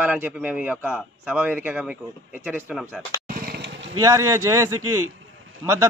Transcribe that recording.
అని చెప్పి మేము ఈ యొక్క సభ వేదికగా మీకు హెచ్చరిస్తున్నాం సార్. విఆర్ఏ జేఏసీకి మద్దతు.